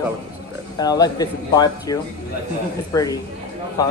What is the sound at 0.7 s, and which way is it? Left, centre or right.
Speech, centre.